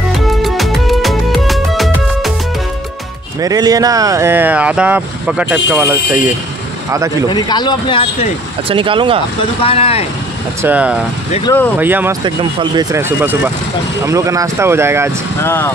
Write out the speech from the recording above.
मेरे लिए ना आधा पका टाइप का वाला चाहिए, आधा किलो। तो निकालो अपने हाथ से। अच्छा निकालूंगा। आपका दुकान है। अच्छा देख लो। भैया मस्त एकदम फल बेच रहे हैं सुबह सुबह, हम लोग का नाश्ता हो जाएगा आज। हाँ।